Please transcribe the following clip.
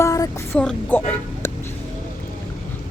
Mubarak for gold.